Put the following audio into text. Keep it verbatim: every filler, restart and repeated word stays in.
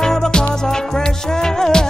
Because of pressure.